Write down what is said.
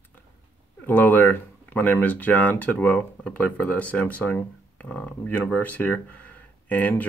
Hello there. My name is John Tidwell. I play for the Samsung Universe here in